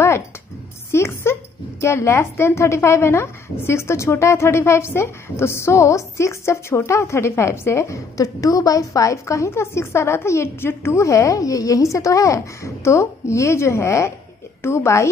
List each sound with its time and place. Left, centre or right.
0.9 s speech: left